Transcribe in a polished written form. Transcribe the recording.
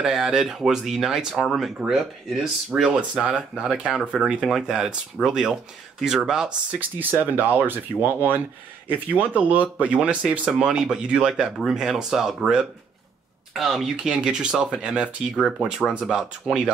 That I added was the Knight's Armament grip. It is real. It's not a counterfeit or anything like that. It's real deal. These are about $67 if you want one. If you want the look, but you want to save some money, but you do like that Broomhandle style grip, you can get yourself an MFT grip, which runs about $20.